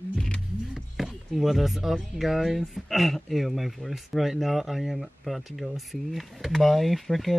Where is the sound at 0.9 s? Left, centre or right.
Centre.